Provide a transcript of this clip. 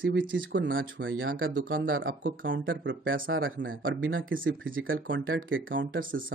किसी भी चीज को ना छुएं। यहाँ का दुकानदार आपको काउंटर पर पैसा रखना है और बिना किसी फिजिकल कांटेक्ट के काउंटर से।